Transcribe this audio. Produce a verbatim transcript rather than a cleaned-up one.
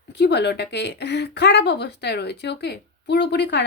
কি বলে ওটাকে, খারাপ অবস্থায় রয়েছে, ওকে, পুরোপুরি খারাপ।